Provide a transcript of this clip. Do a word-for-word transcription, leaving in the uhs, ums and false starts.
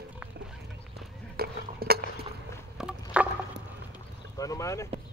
War noch eine?